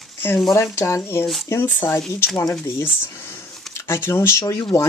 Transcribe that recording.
And what I've done is inside each one of these, I can only show you one.